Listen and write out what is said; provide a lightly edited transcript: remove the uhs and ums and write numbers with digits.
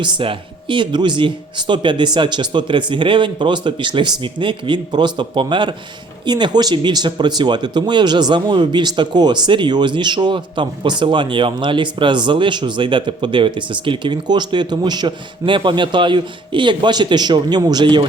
Все. І, друзі, 150 чи 130 гривень просто пішли в смітник, він просто помер і не хоче більше працювати. Тому я вже замовив більш такого серйознішого. Там посилання я вам на AliExpress залишу, зайдете, подивитеся, скільки він коштує, тому що не пам'ятаю. І як бачите, що в ньому вже є ось.